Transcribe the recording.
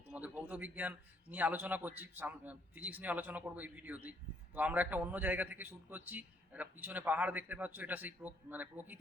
তোমাদের ভৌত বিজ্ঞান নিয়ে আলোচনা করছি, ফিজিক্স নিয়ে আলোচনা করবো এই ভিডিওতেই। তো আমরা একটা অন্য জায়গা থেকে শ্যুট করছি, একটা পিছনে পাহাড় দেখতে পাচ্ছ, এটা সেই মানে প্রকৃতি।